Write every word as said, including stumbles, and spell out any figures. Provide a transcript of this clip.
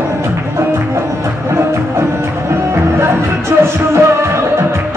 Coşkular.